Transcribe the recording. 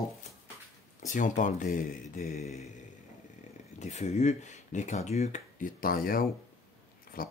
Si on parle des feuillus, les caducs يطاياو.